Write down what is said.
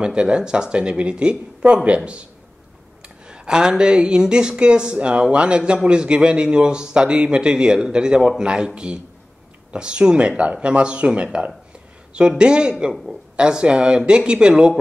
And sustainability programs. And in this case, one example is given in your study material, that is about Nike, the shoemaker, famous shoemaker. So they keep a low